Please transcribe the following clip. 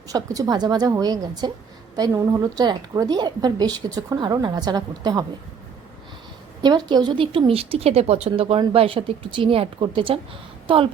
সব কিছু ভাজা ভাজা হয়ে গেছে, তাই নুন হলুদটা অ্যাড করে দিয়ে এবার বেশ কিছুক্ষণ আরও নাড়াচাড়া করতে হবে। এবার কেউ যদি একটু মিষ্টি খেতে পছন্দ করেন বা এর সাথে একটু চিনি অ্যাড করতে চান তো অল্প।